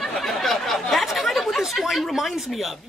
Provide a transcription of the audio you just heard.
That's kind of what this wine reminds me of.